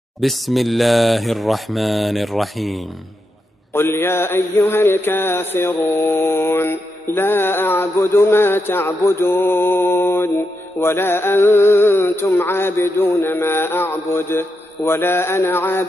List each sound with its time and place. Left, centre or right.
0.2 s mantra: centre
3.7 s mantra: left